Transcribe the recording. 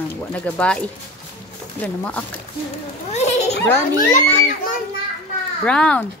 Wa nagabai. Wala na maak. Brownie. Brown.